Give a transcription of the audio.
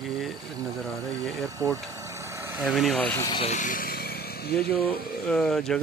ये नज़र आ रहा है, ये airport Avenue housing society. ये जो जगह।